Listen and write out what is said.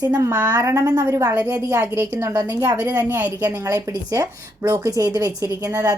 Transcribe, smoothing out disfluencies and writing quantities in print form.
നിന്ന് മാറണമെന്ന് അവർ വളരെയധികം ആഗ്രഹിക്കുന്നുണ്ടെങ്കിൽ അവർ തന്നെയായിരിക്കാം നിങ്ങളെ പിടിച്ച് ബ്ലോക്ക് ചെയ്ത് വെച്ചിരിക്കുന്നത്.